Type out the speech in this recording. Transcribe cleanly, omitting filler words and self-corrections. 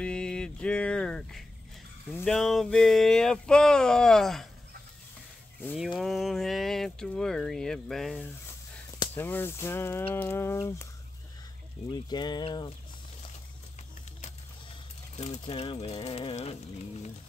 Be a jerk and don't be a fool. And you won't have to worry about summertime without summertime without you.